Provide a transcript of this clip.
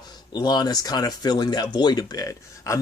Lana's kind of filling that void a bit.